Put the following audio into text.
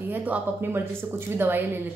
है तो आप अपनी मर्जी से कुछ भी दवाई ले लेते।